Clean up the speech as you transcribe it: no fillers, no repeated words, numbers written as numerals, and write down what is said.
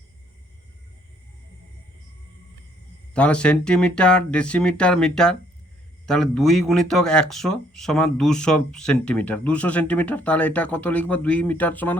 তাহলে centimetre, decimetre, metre, তাহলে 2 গুণিতক 100 সমান 200 সেন্টিমিটার, 200 সেন্টিমিটার। তাহলে এটা কত লিখবো? 2 মিটার সমান।